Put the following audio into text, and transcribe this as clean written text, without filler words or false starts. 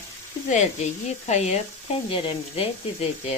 Güzelce yıkayıp tenceremize dizeceğiz.